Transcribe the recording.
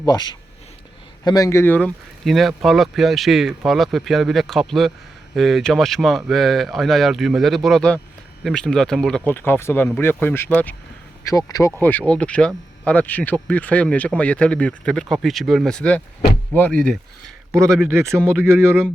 Var. Hemen geliyorum. Yine parlak ve piyano bilek kaplı cam açma ve ayna ayar düğmeleri burada. Demiştim zaten, burada koltuk hafızalarını buraya koymuşlar. Çok çok hoş. Oldukça araç için çok büyük sayılmayacak ama yeterli büyüklükte bir kapı içi bölmesi de var idi. Burada bir direksiyon modu görüyorum.